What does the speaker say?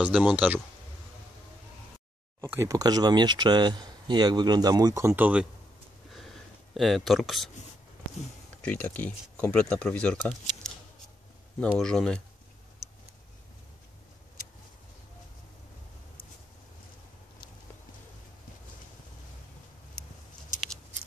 Demontażu. Ok, pokażę Wam jeszcze, jak wygląda mój kątowy Torx, czyli taki kompletna prowizorka nałożony.